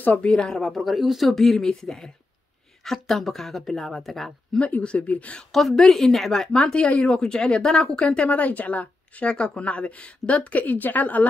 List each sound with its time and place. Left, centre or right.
0.0 s speech: left
0.3 s speech: centre
4.6 s speech: left
5.5 s speech: centre
8.3 s speech: left